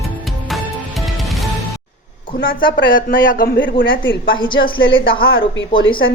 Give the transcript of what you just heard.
खुनाचा प्रयत्न या गंभीर गुन्ह्यातील पाहिजे असलेले 10 आरोपी पोलिसांनी.